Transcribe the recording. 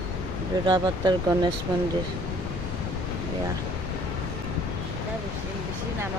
যোৰাবাটৰ গণেশ মন্দিৰ। এয়া বেছি বেছি নাম।